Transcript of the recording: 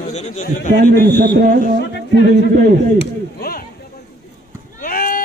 Chandberi 17, Triveni 23।